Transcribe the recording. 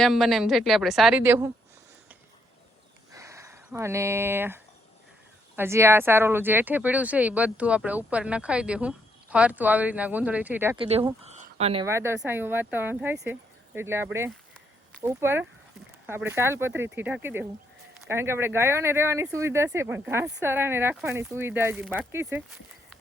જેમ બને એમ જેટલી આપણે સારી દેવું. અને હજી આ સારોલું જે હેઠે પડ્યું છે એ બધું આપણે ઉપર નખાઈ દેવું, ફરતું આવી રીતના ગુંદળીથી ઢાંકી દેવું. અને વાદળછાયું વાતાવરણ થાય છે એટલે આપણે ઉપર આપણે તાલપત્રીથી ઢાંકી દેવું, કારણ કે આપણે ગાયોને રહેવાની સુવિધા છે પણ ઘાસ સારાને રાખવાની સુવિધા હજી બાકી છે.